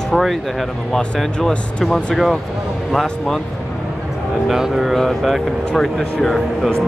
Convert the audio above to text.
Detroit. They had them in Los Angeles 2 months ago, last month, and now they're back in Detroit this year. Those